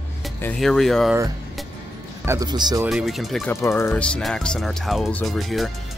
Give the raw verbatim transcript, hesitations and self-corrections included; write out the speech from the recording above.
And here we are at the facility. We can pick up our snacks and our towels over here.